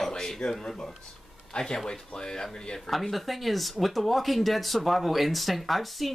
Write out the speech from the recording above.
Wait. Again, Redbox. I can't wait to play it. I'm gonna get it for I mean, the thing is, with The Walking Dead Survival Instinct, I've seen